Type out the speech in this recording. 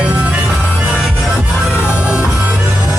(no speech)